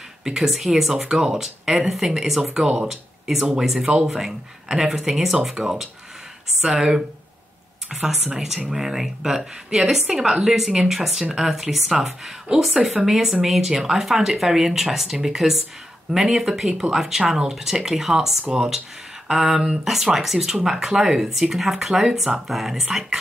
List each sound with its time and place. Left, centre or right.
0.2 s a woman's voice: centre
2.6 s a woman's voice: centre
2.9 s a woman's voice: centre
3.8 s a woman's voice: centre
19.2 s a sound: centre
19.6 s a woman's voice: centre